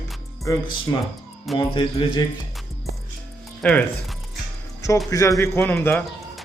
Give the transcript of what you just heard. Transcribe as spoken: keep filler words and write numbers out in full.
Ön kısma monte edilecek. Evet. Çok güzel bir konumda.